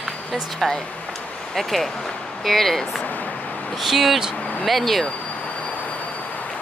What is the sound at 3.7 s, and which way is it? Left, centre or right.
Speech, centre.